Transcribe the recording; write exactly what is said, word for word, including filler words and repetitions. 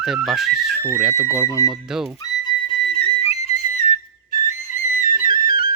বাঁশির সুর এত গরমের মধ্যেও।